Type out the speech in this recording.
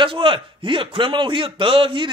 Guess what? He a criminal, he a thug, he